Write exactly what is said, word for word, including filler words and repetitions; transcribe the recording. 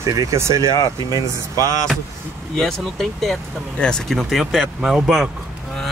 Você vê que a C L A tem menos espaço. E, e essa não tem teto também. Essa aqui não tem o teto, mas é o banco.